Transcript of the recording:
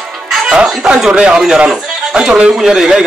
Ha? Nta an corne yaxaru ɲarano. An corne yugu ɲa de, i ga.